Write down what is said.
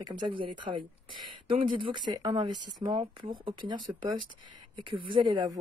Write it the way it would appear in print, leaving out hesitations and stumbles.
Comme ça que vous allez travailler. Donc dites-vous que c'est un investissement pour obtenir ce poste et que vous allez l'avoir.